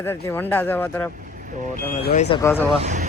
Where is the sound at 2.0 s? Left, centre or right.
Left.